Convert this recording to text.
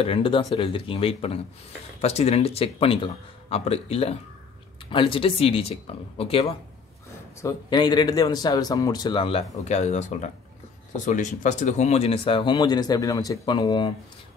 ரெண்டு தான் sir எழுதிருக்கீங்க, wait பண்ணுங்கள். ஃபஸ்ட்டு இது ரெண்டு செக் பண்ணிக்கலாம், அப்புறம் இல்லை அழிச்சிட்டு சிடி செக் பண்ணலாம். ஓகேவா? ஸோ ஏன்னா இது ரெண்டுலேயே வந்துச்சுன்னா அவர் சம் முடிச்சிடலாம்ல. ஓகே, அதுதான் சொல்கிறேன். So solution first இது ஹோமோஜினஸாக எப்படி நம்ம செக் பண்ணுவோம்?